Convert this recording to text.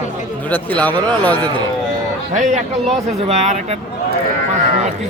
দুটাত কি লাভ হলো না লস দিয়ে দিলেন? ভাই, একটা লস হয়েছে ভাই, আর একটা 500।